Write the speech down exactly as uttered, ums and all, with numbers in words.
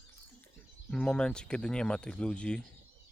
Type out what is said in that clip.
W momencie, kiedy nie ma tych ludzi.